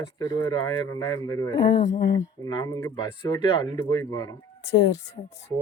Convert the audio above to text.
தருவார், 1000 2000 தருவார். நாம இங்கே பஸ் ஓட்டி அள்ளு போய் போகிறோம். சரி சரி.